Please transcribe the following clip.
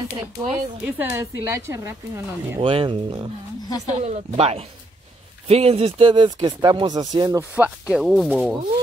Entre fuego. Y se deshilacha rápido, no. Bueno. Bye. Fíjense ustedes que estamos haciendo fuck humo.